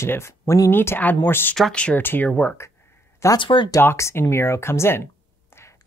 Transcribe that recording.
When you need to add more structure to your work. That's where Docs in Miro comes in.